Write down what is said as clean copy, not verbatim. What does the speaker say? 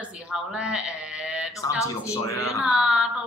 時候咧，讀 3至6 幼稚園啊，到。